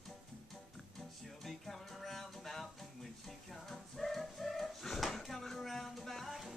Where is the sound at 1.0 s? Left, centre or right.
Centre.